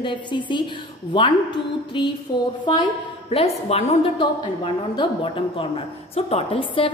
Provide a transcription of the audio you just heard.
The FCC 1, 2, 3, 4, 5 plus 1 on the top and 1 on the bottom corner. So total 7.